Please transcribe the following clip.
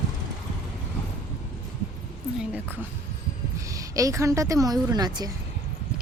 এই দেখো, এইখানটাতে ময়ূর নাচে।